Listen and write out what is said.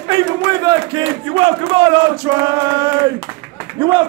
Even with a kid, you're welcome on our train. You're welcome.